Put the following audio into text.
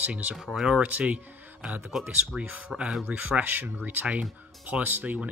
Seen as a priority. They've got this refresh and retain policy when